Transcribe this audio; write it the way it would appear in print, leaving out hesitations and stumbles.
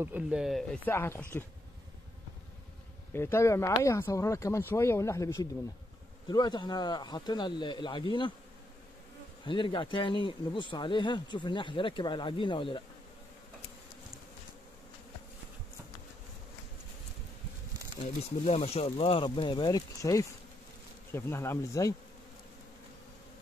الساقعه هتخش لها. تابع معايا، هصورها لك كمان شوية والنحل بيشد منها. دلوقتي إحنا حطينا العجينة، هنرجع تاني نبص عليها نشوف النحل ركب على العجينة ولا لا. بسم الله ما شاء الله، ربنا يبارك. شايف النحل عامل إزاي؟